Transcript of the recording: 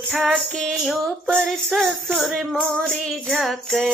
कोठा के ऊपर ससुर मोरे झाके।